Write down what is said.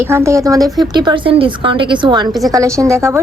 এখান থেকে তোমাদের 50% ডিসকাউন্টে কিছু ওয়ান পিসের কালেকশন দেখাবো।